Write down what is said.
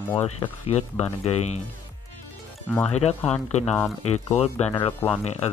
शख्सियत बन गई। माहिरा खान के नाम एक और बैनुल अक़वामी।